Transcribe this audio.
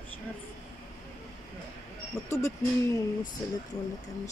مش عارفة، مكتوب 2.5 لتر ولا كام.